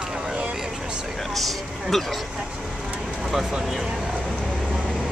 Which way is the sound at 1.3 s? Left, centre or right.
Centre.